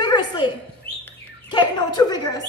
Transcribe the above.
Vigorously. Okay, no, too vigorous.